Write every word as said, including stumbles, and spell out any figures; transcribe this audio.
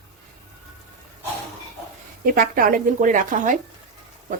এই পাকটা অনেকদিন করে রাখা হয়।